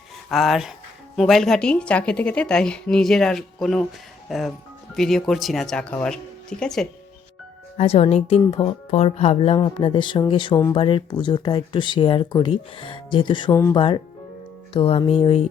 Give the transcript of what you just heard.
আর mobile ঘাঁটি চা খেতে খেতে, তাই নিজের আর কোনো ভিডিও করছি না চা খাওয়ার, ঠিক আছে। আজ অনেক দিন পর ভাবলাম আপনাদের সঙ্গে সোমবারের পুজোটা একটু শেয়ার করি। যেহেতু সোমবার, তো আমি ওই